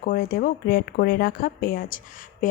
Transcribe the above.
করে দেব গ্রেট করে রাখা পেঁয়াজ।